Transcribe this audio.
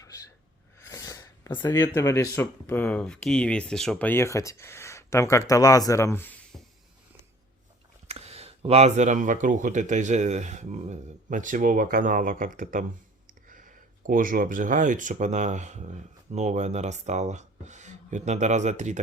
Посоветовали, чтоб в Киеве, если что, поехать, там как-то лазером вокруг вот этой же мочевого канала как-то там кожу обжигают, чтобы она новая нарастала. И вот надо раза три.